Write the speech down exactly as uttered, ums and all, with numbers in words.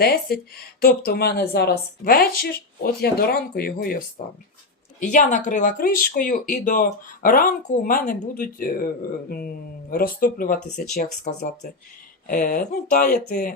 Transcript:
десять. Тобто в мене зараз вечір, от я до ранку його і оставлю. Я накрила кришкою, і до ранку в мене будуть е, м, розтоплюватися, чи як сказати, е, ну, таяти.